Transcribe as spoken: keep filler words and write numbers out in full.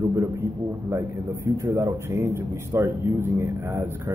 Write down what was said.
Little bit of people. Like in the future, that'll change if we start using it as currency.